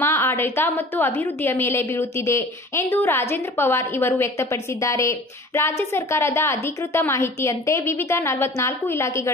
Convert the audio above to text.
ಆಡಳಿತ ಮತ್ತು ಅಭಿವೃದ್ಧಿಯ ಮೇಲೆ ಬೀಳುತ್ತಿದೆ ಎಂದು ರಾಜೇಂದ್ರ ಪವಾರ್ ಇವರು ವ್ಯಕ್ತಪಡಿಸಿದ್ದಾರೆ. ರಾಜ್ಯ ಸರ್ಕಾರದ ಅಧಿಕೃತ ಮಾಹಿತಿಯಂತೆ ವಿವಿಧ 44 ಇಲಾಖೆಗಳ.